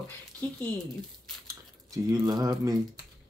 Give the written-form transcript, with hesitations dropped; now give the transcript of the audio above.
Kiki's. Do you love me?